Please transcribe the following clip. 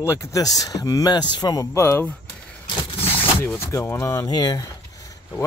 Look at this mess from above. Let's see what's going on here.